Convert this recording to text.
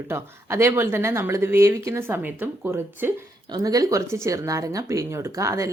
കേട്ടോ. അതേപോലെ തന്നെ നമ്മളിത് വേവിക്കുന്ന സമയത്തും ഒന്നുകിൽ കുറച്ച് ചെറുനാരങ്ങ പിഴിഞ്ഞു കൊടുക്കുക.